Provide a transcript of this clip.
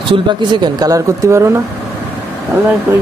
চুল পাকিছে কেন? কালার করতে পারো না? কালার।